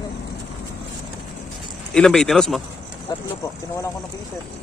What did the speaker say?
Ilan ba itinos mo? Tatlo po. Pinawalan ko ng piso.